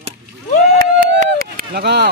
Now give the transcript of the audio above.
Lagao.